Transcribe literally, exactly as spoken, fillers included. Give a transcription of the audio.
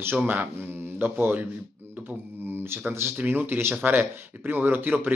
Insomma, dopo, il, dopo settantasette minuti riesce a fare il primo vero tiro.